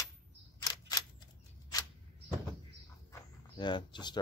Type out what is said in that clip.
Yeah, just